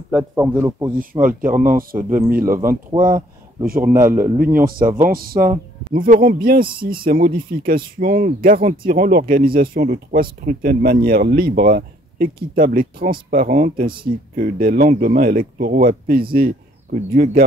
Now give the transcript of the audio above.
Plateforme de l'opposition Alternance 2023, le journal L'Union s'avance. Nous verrons bien si ces modifications garantiront l'organisation de trois scrutins de manière libre, équitable et transparente, ainsi que des lendemains électoraux apaisés. Que Dieu garde.